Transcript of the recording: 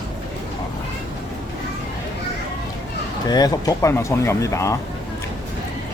계속 족발만 손이 갑니다.